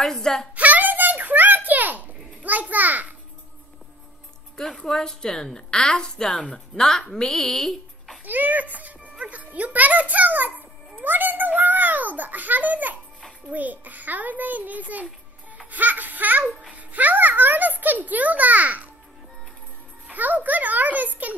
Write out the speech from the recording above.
How did they crack it like that? Good question. Ask them, not me. You better tell us. What in the world? How did they... Wait, how are they using... How an artist can do that? How a good artist can